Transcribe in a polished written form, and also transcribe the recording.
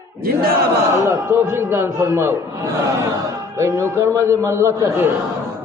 জিন্দাবাদ। আল্লাহ তৌফিক দান ফরমাও। এই নৌকার মাঝে মাল্লা থাকে।